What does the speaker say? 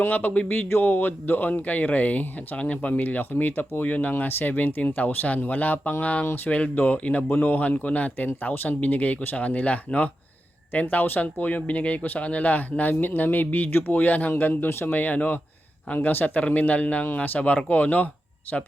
Yung nga pagbibideo ko doon kay Ray at sa kanyang pamilya, kumita po yun ng 17,000. Wala pa ngang sweldo, inabunuhan ko na 10,000 binigay ko sa kanila, no? 10,000 po yung binigay ko sa kanila na may video po yan hanggang doon sa may ano, hanggang sa terminal ng sa barko, no? Sa